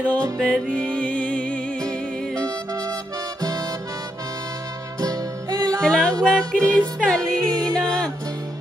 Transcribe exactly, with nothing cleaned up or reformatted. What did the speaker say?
Pedir. El agua cristalina.